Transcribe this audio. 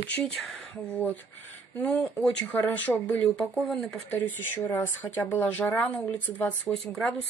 Вот. Ну, очень хорошо были упакованы, повторюсь еще раз, хотя была жара на улице 28 градусов.